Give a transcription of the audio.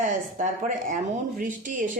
ব্যাস, তারপরে এমন বৃষ্টি এসে।